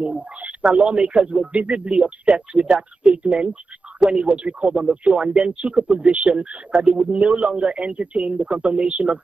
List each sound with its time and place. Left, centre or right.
0.0 s speech: right